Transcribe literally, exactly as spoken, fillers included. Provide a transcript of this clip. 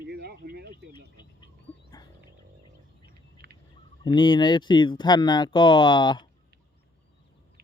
นี่นะ FC ทุกท่านนะก็